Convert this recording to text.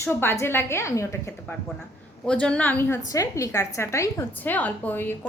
বাজে লাগে, আমি ওটা খেতে পারবো না। ও জন্য আমি হচ্ছে লিকার চাটাই হচ্ছে অল্প ইয়ে।